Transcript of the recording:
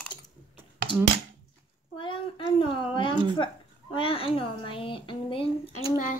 Walang ano, may, ano ba yun? Ano?